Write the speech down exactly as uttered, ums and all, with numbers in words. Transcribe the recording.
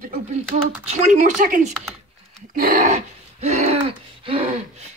It open for twenty more seconds.